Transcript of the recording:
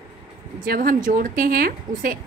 जब हम जोड़ते हैं उसे।